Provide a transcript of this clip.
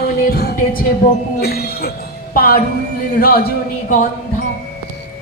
ফুটেছে বকুল, পারুল রজনীগন্ধা।